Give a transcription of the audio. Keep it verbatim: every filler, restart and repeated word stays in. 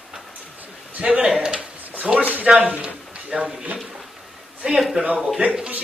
최근에 서울시장이, 시장님이 생협변하고 백구십.